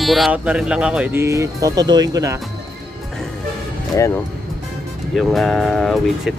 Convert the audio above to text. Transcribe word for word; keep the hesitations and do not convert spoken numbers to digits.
Buraot na rin lang ako eh, di totodohin ko na. Ayan oh. Yung uh, wheelset.